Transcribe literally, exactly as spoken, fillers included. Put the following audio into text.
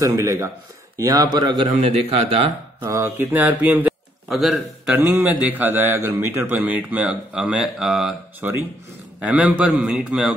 मिलेगा। यहाँ पर अगर हमने देखा था आ, कितने R P M, अगर टर्निंग में देखा जाए, अगर मीटर पर मिनट में हमें सॉरी एम एम पर मिनट में।